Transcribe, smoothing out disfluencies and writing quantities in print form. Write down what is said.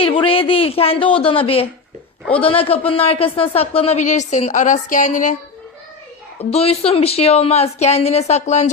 Buraya değil, kendi odana bir. Odana kapının arkasına saklanabilirsin. Aras kendine duysun, bir şey olmaz. Kendine saklanacak.